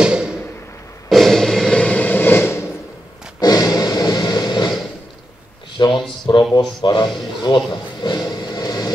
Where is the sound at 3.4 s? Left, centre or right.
Left.